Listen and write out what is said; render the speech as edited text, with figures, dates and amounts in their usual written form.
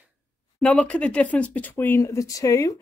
Now look at the difference between the two.